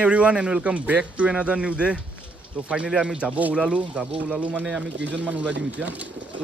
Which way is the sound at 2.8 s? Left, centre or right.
Centre.